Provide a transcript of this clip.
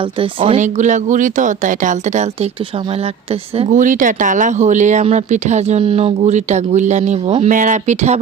অনেকগুলা গুড়ি তো, তাই টালতে টালতে একটু সময় লাগতেছে। গুড়িটা টালা হলে আমরা পিঠার জন্য গুড়িটা গুইলা নিব। মেরা পিঠা।